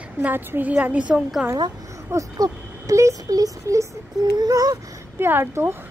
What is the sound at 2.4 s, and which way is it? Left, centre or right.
Speech, right.